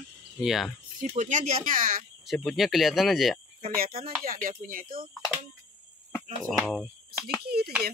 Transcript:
Iya. Siputnya dia. Siputnya kelihatan aja ya? Kelihatan aja dia punya itu kan langsung sedikit aja.